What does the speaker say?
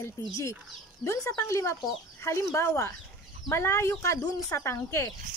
LPG. Dun sa panglima po, halimbawa, malayo ka dun sa tangke.